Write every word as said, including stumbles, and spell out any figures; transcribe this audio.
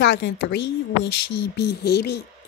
thousand three, when she beheaded.